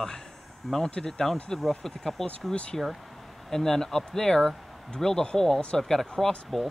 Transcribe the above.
Mounted it down to the roof with a couple of screws here, and then up there, drilled a hole, so I've got a cross bolt.